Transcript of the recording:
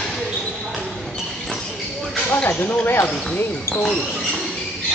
Because I don't know where I'll be playing, so.